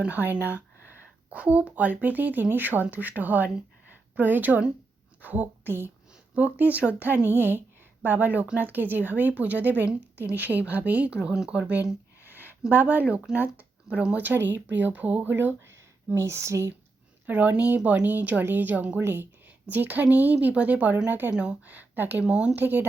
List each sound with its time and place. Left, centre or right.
0.0 s a woman's voice: right
12.3 s a sound: right
12.7 s speech: right
16.1 s a sound: right
17.2 s speech: centre
19.0 s a sound: right
19.7 s speech: right
22.3 s speech: centre
22.5 s speech: right